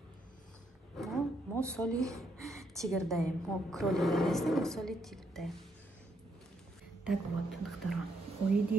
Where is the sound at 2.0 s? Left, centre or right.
Centre.